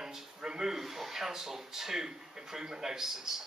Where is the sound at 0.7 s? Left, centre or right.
Centre.